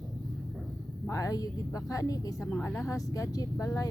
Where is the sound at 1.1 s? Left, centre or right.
Left.